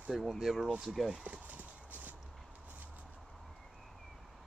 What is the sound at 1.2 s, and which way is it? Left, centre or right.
Clip-clop, right.